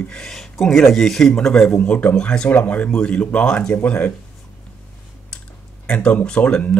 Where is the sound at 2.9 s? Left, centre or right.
Centre.